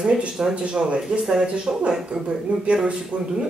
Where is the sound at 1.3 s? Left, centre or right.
Centre.